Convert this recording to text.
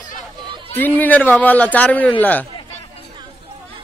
3 minute भबा होला, 4 minute होला।